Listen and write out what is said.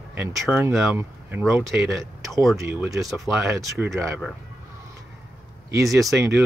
and turn them and rotate it towards you with just a flathead screwdriver. Easiest thing to do.